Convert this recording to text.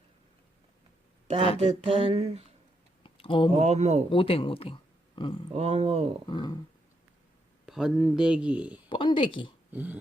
따뜻한 어묵. 어묵. 오뎅, 오뎅. 어묵. 번데기. 번데기.